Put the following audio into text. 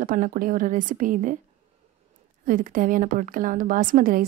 பண்ணக்கூடிய ஒரு ரெசிபி இது. இதுக்கு தேவையான பொருட்கள்லாம் வந்து பாஸ்மதி ரைஸ்.